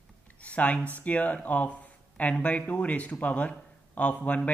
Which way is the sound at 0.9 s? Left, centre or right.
Left.